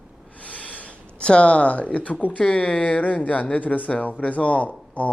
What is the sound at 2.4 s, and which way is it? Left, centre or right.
Speech, left.